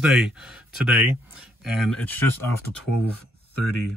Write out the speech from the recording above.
Day today, and it's just after 12:30.